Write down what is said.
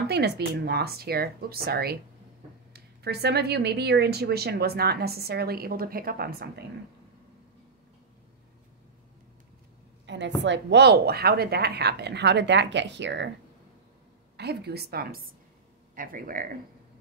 Something is being lost here. Oops, sorry. For some of you, maybe your intuition was not necessarily able to pick up on something. And it's like, whoa, how did that happen? How did that get here? I have goosebumps everywhere.